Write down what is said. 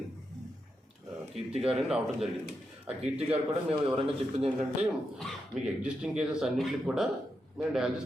కీర్తి గారిని రావడం జరిగింది. ఆ కీర్తి గారు కూడా మేము వివరంగా చెప్పింది ఏంటంటే, మీకు ఎగ్జిస్టింగ్ కేసెస్ అన్నింటికి కూడా మేము డయాలసిస్.